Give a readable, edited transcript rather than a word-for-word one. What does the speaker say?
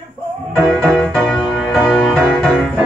(no speech)